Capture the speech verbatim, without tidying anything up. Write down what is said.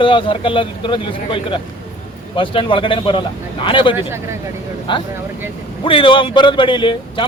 Circle ಇದ್ರೆ ನಿಲ್ಲಿಸ್ಬಿಟ್ಟು ಹೋಯ್ತಾರೆ. Bus stand ಒಳಗಡೆ ಬರೋಲ್ಲ. ನಾನೇ ಬಂದಿದ್ದೆ. ಹಾಂ, ಬಿಡಿ, ಇದು ಅವ್ನು ಬರೋದು ಬೇಡಿ ಇಲ್ಲಿ.